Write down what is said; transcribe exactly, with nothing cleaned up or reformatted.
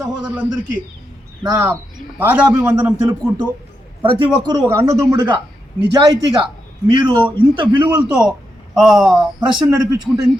సహోదరులందరికీ నా పాదాభివందనం తెలుపుకుంటూ, ప్రతి ఒక్కరూ ఒక అన్నదమ్ముడిగా నిజాయితీగా మీరు ఇంత విలువలతో ఆ, ప్రెస్ని నడిపించుకుంటే ఇంత.